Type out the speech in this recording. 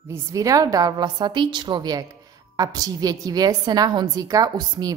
Vyzvídal dál vlasatý člověk a přívětivě se na Honzíka usmíval.